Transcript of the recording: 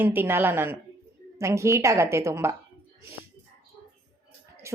ತಿನ್ನಲ್ಲ ನಾನು, ನಂಗೆ ಹೀಟ್ ಆಗತ್ತೆ ತುಂಬ.